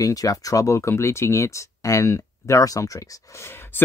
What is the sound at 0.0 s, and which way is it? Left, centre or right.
Speech, left.